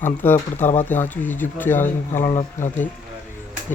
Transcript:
అంత ఇప్పుడు తర్వాత ఏమొచ్చి ఈజిప్ట్ కాలంలో.